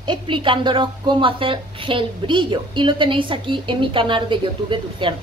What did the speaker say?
Explicándoros cómo hacer gel brillo, y lo tenéis aquí en mi canal de YouTube Dulcearte.